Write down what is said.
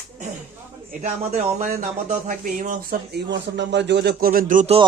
এটা আমাদের অনলাইনে নাম্বার দেওয়া থাকবে, ইমো হোয়াটসঅ্যাপ নাম্বারে যোগাযোগ করবেন দ্রুত।